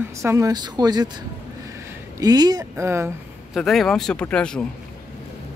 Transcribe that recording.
Со мной сходит. И тогда я вам все покажу.